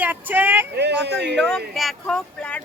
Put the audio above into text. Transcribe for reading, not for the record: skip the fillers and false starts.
যাচ্ছে, কত লোক দেখো।